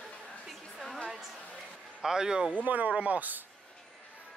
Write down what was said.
Thank you so much. Are you a woman or a mouse?